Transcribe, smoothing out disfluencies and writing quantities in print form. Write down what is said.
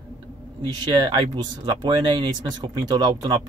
Když je iBus zapojený, nejsme schopni tohle auto.